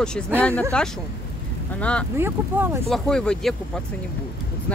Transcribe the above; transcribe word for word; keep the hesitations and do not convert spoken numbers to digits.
Короче, зная Наташу, она Ну, я купалась. В плохой воде купаться не будет. Вот.